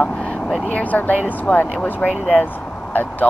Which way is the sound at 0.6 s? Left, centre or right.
Left.